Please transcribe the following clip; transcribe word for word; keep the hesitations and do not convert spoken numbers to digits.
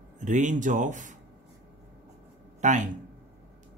Range of time.